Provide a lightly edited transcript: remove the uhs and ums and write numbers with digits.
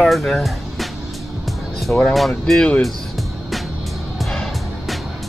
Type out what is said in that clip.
Gardner. So what I want to do is